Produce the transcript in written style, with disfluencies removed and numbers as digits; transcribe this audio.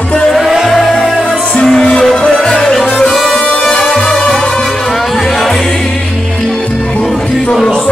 Terciopelo. Y ahí, juntitos los